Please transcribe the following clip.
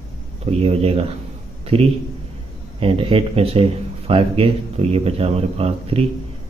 तो ये हो जाएगा 3 एंड 8 में से 5 गए तो ये बचा हमारे पास 3।